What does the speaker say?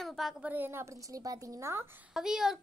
நம்ம பார்க்க போகிறது என்ன அப்படின்னு சொல்லி பார்த்தீங்கன்னா, அவியோர்.